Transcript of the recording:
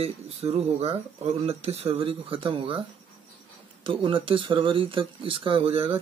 शुरू होगा और 29 फरवरी को ख़त्म होगा, तो 29 फरवरी तक इसका हो जाएगा।